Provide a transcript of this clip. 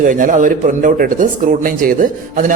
കഴിഞ്ഞാൽ അതൊരു print out എടുത്ത് സ്ക്രൂട്ടനൈ ചെയ്ത് അതിന്.